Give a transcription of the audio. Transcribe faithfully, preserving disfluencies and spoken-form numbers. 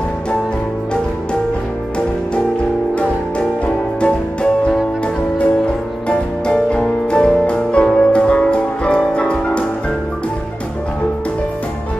(no speech)